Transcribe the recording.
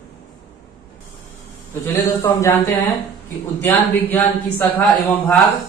तो चलिए दोस्तों, हम जानते हैं कि उद्यान विज्ञान की शाखा एवं भाग।